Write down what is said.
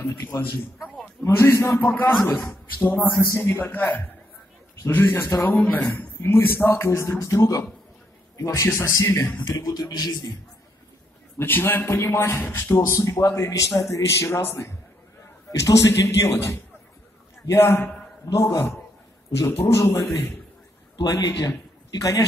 На типажи. Но жизнь нам показывает, что она совсем не такая, что жизнь остроумная, и мы, сталкиваясь друг с другом и вообще со всеми атрибутами жизни, начинаем понимать, что судьба и мечта — это вещи разные. И что с этим делать? Я много уже прожил на этой планете. И, конечно,